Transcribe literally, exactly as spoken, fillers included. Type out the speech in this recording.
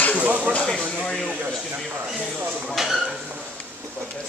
Worst case scenario, we're just gonna be able to handle some minor business, but that's.